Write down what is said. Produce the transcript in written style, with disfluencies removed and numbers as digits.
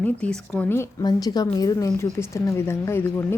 తీసుకొని మంచిగా మీరు నేను చూపిస్తున్న విధంగా ఇదిగోండి.